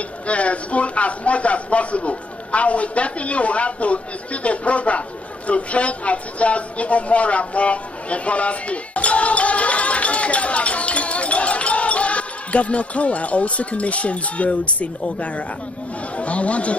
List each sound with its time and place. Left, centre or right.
0.3 s speech: left